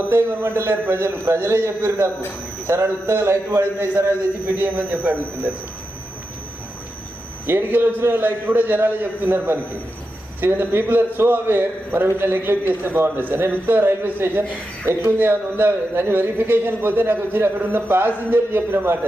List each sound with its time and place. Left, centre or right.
0.1 s a man's voice: right
4.4 s a man's voice: right
7.4 s a man's voice: right